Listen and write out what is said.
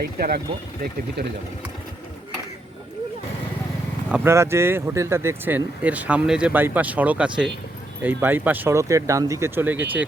বাইকটা রাখবো, রেখে ভিতরে যাব। আপনারা যে হোটেলটা দেখছেন এর সামনে যে বাইপাস সড়ক আছে, এই বাইপাস সড়কের ডান দিকে চলে গেছে।